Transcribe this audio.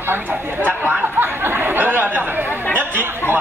Chắc quá. Được rồi, được rồi. Nhất trí.